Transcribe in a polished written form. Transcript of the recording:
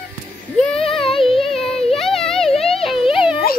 Yeah.